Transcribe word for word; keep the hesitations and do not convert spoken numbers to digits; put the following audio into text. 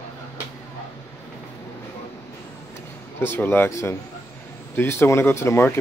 Just relaxing. Do you still want to go to the market?